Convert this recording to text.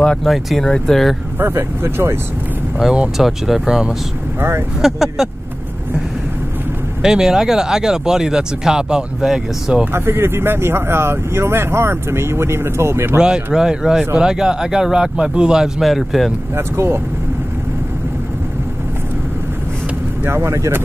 Glock 19 right there. Perfect. Good choice. I won't touch it, I promise. All right. I believe you. Hey man, I got a buddy that's a cop out in Vegas, so I figured if you met me, meant harm to me, you wouldn't even have told me about that. Right. So, but I got to rock my Blue Lives Matter pin. That's cool. Yeah, I want to get a